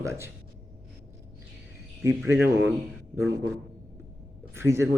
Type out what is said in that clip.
গাছ। পিঁপড়ে যেমন ধরুন ফ্রিজের মধ্যে।